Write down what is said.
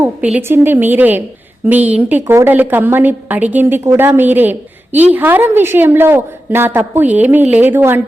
పిలిచింది మీరే. మీ ఇంటి కోడలి కమ్మని అడిగింది కూడా మీరే. ఈ హారం విషయంలో నా తప్పు ఏమీ లేదు.